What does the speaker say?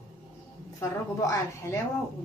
اتفرجوا بقى على الحلاوة.